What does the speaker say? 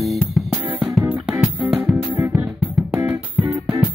(no speech)